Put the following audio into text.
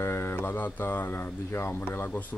La data, diciamo, della costruzione.